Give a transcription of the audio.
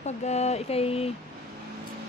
Pag ikay.